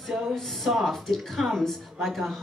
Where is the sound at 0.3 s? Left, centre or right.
Centre.